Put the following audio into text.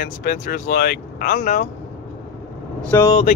And Spencer's like, I don't know. So they